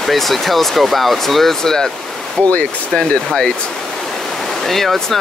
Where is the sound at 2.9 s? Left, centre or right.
Left.